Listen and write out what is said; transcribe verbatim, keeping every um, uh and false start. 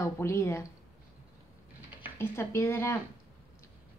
O pulida. Esta piedra.